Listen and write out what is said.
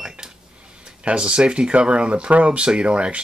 It has a safety cover on the probe so you don't actually